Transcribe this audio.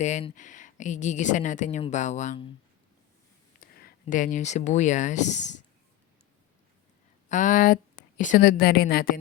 Then, igigisa natin yung bawang. Then, yung sibuyas. At isunod na rin natin.